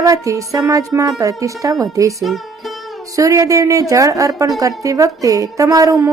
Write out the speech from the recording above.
કરવાથી સમાજમાં પ્રતિષ્ઠા વધે છે. સૂર્યદેવને જળ અર્પણ કરતી વખતે તમારું